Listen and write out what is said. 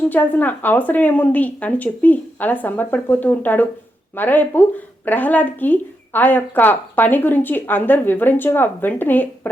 ఆలోచించాల్సిన అవసరం ఏముంది అని చెప్పి అలా సంబరపడిపోతూ ఉంటాడు. మరోవైపు ప్రహ్లాద్కి ఆ యొక్క పని గురించి అందరూ వివరించగా వెంటనే.